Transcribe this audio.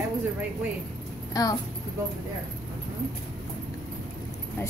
That was the right way. Oh. To go over there.